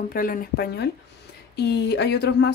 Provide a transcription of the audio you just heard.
Comprarlo en español. Y hay otros más.